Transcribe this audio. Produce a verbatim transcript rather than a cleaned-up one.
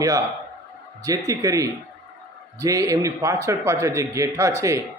જેથી કરી જે એમની પાછળ પાછળ જે ઘેઠા છે.